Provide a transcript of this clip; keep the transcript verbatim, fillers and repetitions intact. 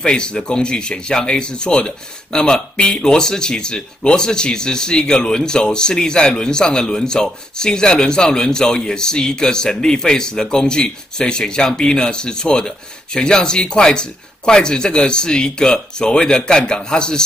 费时的工具，选项 A 是错的。那么 B 螺丝起子，螺丝起子是一个轮轴，施力在轮上的轮轴，施力在轮上轮轴也是一个省力费时的工具，所以选项 B 呢是错的。选项 C 筷子，筷子这个是一个所谓的杠杆，它是。